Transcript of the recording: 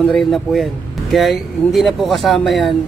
Rail na po yan. Kaya hindi na po kasama yan.